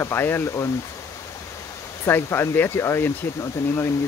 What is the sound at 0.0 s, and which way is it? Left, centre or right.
Speech, left.